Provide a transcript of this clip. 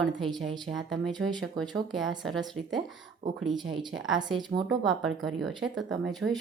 પણ થઈ જાય છે. આ તમે જોઈ શકો છો કે આ સરસ રીતે ઉખડી જાય છે. આ સેજ મોટો પાપડ કર્યો છે, તો તમે જોઈ.